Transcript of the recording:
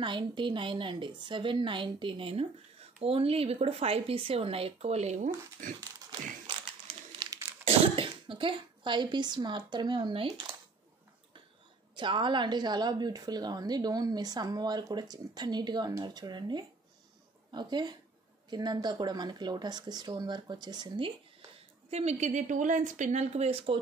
99 అండి, 799 ఓన్లీ. ఇవి కూడా 5 పీసే ఉన్నాయి, ఎక్కువ లేవు. ఓకే, 5 పీస్ మాత్రమే ఉన్నాయి. చాలా అంటే చాలా బ్యూటిఫుల్గా ఉంది, don't miss. అమ్మవారు కూడా ఎంత నీట్గా ఉన్నారు చూడండి. ఓకే, కిందంతా కూడా మనకి లోటస్కి స్టోన్ వర్క్ వచ్చేసింది. ఓకే, మీకు ఇది 2 లైన్స్ పిన్నలకి వేసుకోవచ్చు.